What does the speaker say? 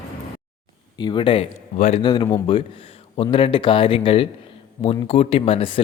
ഇവിടെ വരുന്നതിന് മുമ്പ് ഒന്ന് രണ്ട് കാര്യങ്ങൾ മുൻകൂട്ടി.